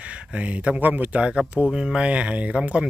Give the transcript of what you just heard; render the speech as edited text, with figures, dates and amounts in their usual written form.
ให้ทำความรู้จักกับผู้ใหม่ๆให้ทำความ